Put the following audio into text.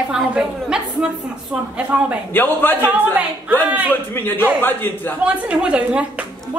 Ɛfa ho bɛn? Mɛtenatena so ama ɛfa ho bɛn? Deɛ wopa gye ntira. Wɔn nso ntumi nyɛ deɛ wopa gye ntira. Wɔn ti ne ho gya hwɛ.